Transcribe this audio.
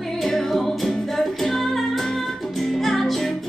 The color that you.